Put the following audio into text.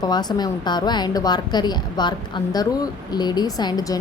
ఉపవాసమే ఉంటారు. And varchar అందరూ ladies and.